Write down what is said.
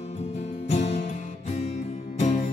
(no speech)